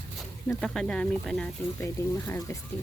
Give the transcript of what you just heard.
Napakadami pa natin pwedeng ma-harvest dito.